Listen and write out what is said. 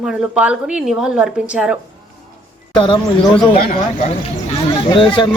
అభిమానులు పాల్గొని నివాళులు అర్పించారు. ఈరోజు సురేష్.